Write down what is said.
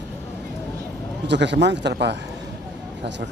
Itu kasha manka tarpa.